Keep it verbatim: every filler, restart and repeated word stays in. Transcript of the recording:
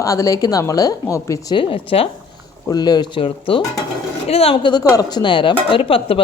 അതിലേക്ക് നമ്മൾ മൂപ്പിച്ച് വെച്ച ഉള്ളി ഒഴിച്ചു കൊടുത്തു. ഇനി നമുക്കിത് കുറച്ച് നേരം ഒരു പത്ത്.